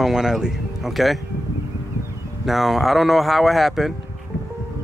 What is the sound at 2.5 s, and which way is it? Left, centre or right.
Speech, centre.